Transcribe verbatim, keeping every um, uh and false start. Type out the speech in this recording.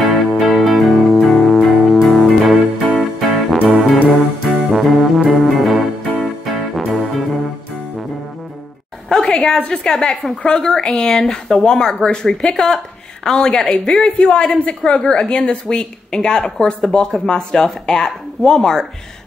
Okay guys, just got back from Kroger and the Walmart grocery pickup. I only got a very few items at Kroger again this week and got, of course, the bulk of my stuff at Walmart.